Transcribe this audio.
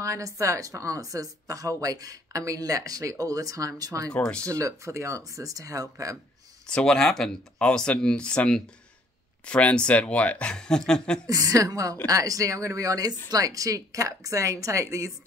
To search for answers the whole way. I mean, literally all the time, trying to look for the answers to help him. So what happened? All of a sudden, some friend said what? Well, actually, I'm going to be honest. Like, she kept saying, take these